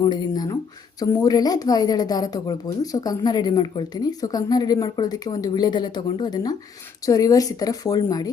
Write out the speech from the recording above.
ತೊಗೊಂಡಿದ್ದೀನಿ ನಾನು. ಸೊ ಮೂರೆಳೆ ಅಥವಾ ಐದೆಳೆ ದಾರ ತೊಗೊಳ್ಬೋದು. ಸೊ ಕಂಕಣ ರೆಡಿ ಮಾಡ್ಕೊಳ್ತೀನಿ. ಸೊ ಕಂಕಣ ರೆಡಿ ಮಾಡ್ಕೊಳ್ಳೋದಕ್ಕೆ ಒಂದು ವಿಳೆದೆಲೆ ತೊಗೊಂಡು ಅದನ್ನು ಸೊ ರಿವರ್ಸ್ ಈ ಥರ ಫೋಲ್ಡ್ ಮಾಡಿ.